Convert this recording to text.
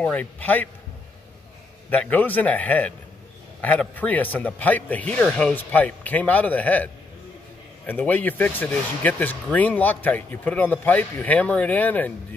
For a pipe that goes in a head. I had a Prius and the pipe, the heater hose pipe, came out of the head. And the way you fix it is you get this green Loctite, you put it on the pipe, you hammer it in, and